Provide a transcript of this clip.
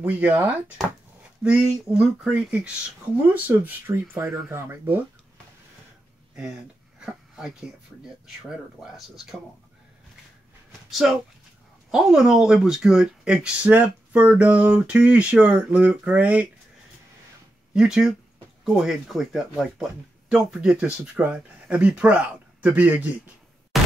We got the Loot Crate exclusive Street Fighter comic book. And I can't forget the Shredder glasses. Come on. So, all in all, it was good, except for no t-shirt, Loot Crate. YouTube, go ahead and click that like button. Don't forget to subscribe and be proud to be a geek.